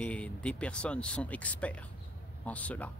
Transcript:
Et des personnes sont experts en cela.